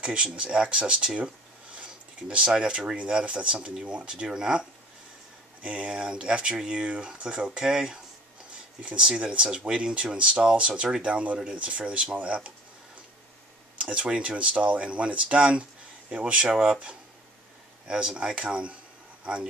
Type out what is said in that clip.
Application is access to. You can decide after reading that if that's something you want to do or not. And after you click OK, you can see that it says waiting to install, so it's already downloaded it. It's a fairly small app. It's waiting to install, and when it's done, it will show up as an icon on